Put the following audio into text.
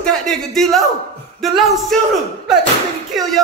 That nigga D-Lo, the low shooter. Let this nigga kill your.